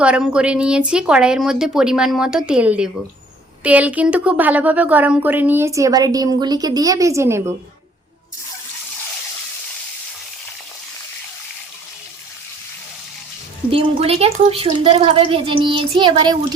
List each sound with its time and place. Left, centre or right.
0.0 s a woman's voice: centre
13.7 s speech: right